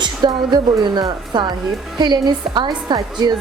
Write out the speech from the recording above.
Dalga boyuna sahip Helenis Ice Touch cihazı.